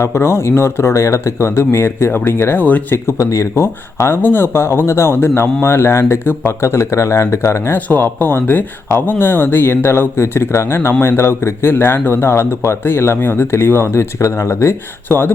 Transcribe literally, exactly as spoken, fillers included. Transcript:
அப்புறம் இன்னொருத்தரோட இடத்துக்கு வந்து மேற்கு அப்படிங்கிற ஒரு செக்கு பந்தி இருக்கும். அவங்க ப அவங்க தான் வந்து நம்ம லேண்டுக்கு பக்கத்தில் இருக்கிற லேண்டுக்காரங்க. ஸோ அப்போ வந்து அவங்க வந்து எந்த அளவுக்கு வச்சுருக்கிறாங்க, நம்ம எந்த அளவுக்கு இருக்குது, லேண்டு வந்து அளந்து பார்த்து எல்லாமே வந்து தெளிவாக வந்து வச்சுக்கிறது நல்லது. ஸோ அது.